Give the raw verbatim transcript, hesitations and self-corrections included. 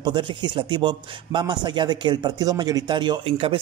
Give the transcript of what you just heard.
Poder Legislativo va más allá de que el partido mayoritario encabece.